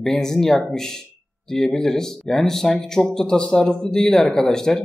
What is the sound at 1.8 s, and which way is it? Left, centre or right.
Speech, centre.